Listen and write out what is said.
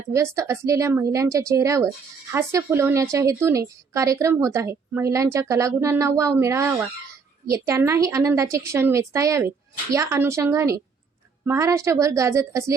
व्यस्त असलेल्या महिलांच्या चेहऱ्यावर हास्य फुलवण्याच्या हेतूने कार्यक्रम होत आहे. महिलांच्या कलागुणांना वाव मिळावा, त्यांनाही आनंदाचे क्षण वेचता यावेत, या अनुषंगाने महाराष्ट्रभर गाजत असलेले.